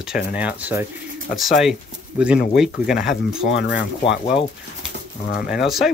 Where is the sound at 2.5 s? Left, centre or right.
Centre.